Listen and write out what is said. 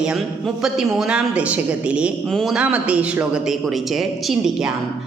33-ാം ദശകത്തിലെ മൂന്നാമത്തെ ശ്ലോകത്തെക്കുറിച്ച് ചിന്തിക്കാം.